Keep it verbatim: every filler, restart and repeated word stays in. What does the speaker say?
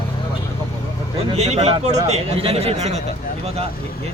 ಒಂದು ಬೆನಿಫಿಟ್ ಕೊಡುತ್ತೆ, ಒಂದು ಬೆನಿಫಿಟ್ ಸಿಗುತ್ತೆ ಇವಾಗ.